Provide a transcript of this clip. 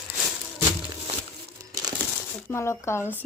ఉప్మాలో కావాల్సిన.